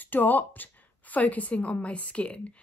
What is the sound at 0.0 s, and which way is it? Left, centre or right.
A woman's voice, left.